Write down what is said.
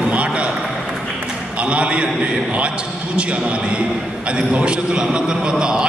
మాట అనాలి అంటే ఆచితూచి అనాలి. అది భవిష్యత్తులో అన్న తర్వాత.